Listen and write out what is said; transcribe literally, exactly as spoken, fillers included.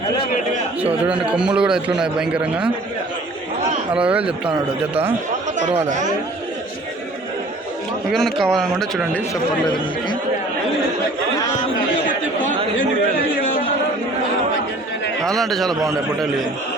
So చూడండి, కొమ్ములు కూడా ఎట్లున్నాయి భయంకరంగా. నలభై వేలు చెప్తున్నాడు జత, పర్వాలే. మీకు కావాలనుకుంటే చూడండి. సో పర్లేదు మీకు. చాలా అంటే చాలా బాగున్నాయి పొట్టేలు ఇవి.